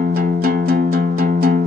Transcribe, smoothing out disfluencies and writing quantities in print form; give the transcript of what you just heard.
(no speech)